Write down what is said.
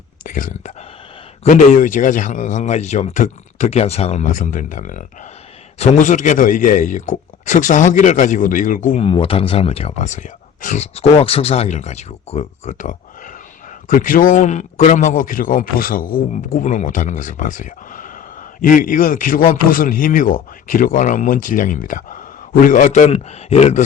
되겠습니다. 근데 여기 제가 한 가지 좀 특이한 사항을 말씀드린다면, 송구스럽게도 이게 석사 학위를 가지고도 이걸 구분 못하는 사람을 제가 봤어요. 공학 석사 학위를 가지고 그것도. 그 킬로그램하고 킬로그램 force하고 구분을 못하는 것을 봤어요. 이건 킬로그램 force는 힘이고 킬로그램은 질량입니다. 우리가 어떤 예를 들어.